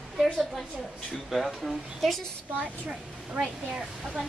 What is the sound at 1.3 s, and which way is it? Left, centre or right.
Speech, centre.